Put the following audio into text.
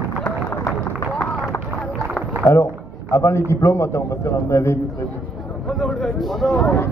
Alors, avant les diplômes, attends, on va faire un avait prévu.